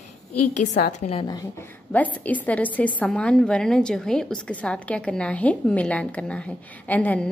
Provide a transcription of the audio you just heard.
ई के साथ मिलाना है। बस इस तरह से समान वर्ण जो है उसके साथ क्या करना है, मिलान करना है। And then.